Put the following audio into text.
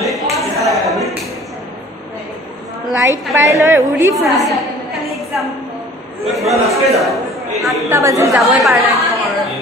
Light পাই লৈ উৰি ফুৰিছে। 8টা বাজি, যাবই পৰা নাই ঘৰ।